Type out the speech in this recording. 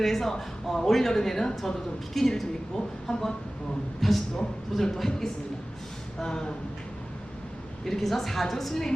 그래서 올 여름에는 저도 좀 비키니를 좀 입고 한번 다시 또 도전을 또 해보겠습니다. 이렇게 해서 4주 슬림.